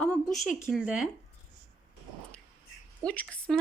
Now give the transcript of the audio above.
Ama bu şekilde uç kısmına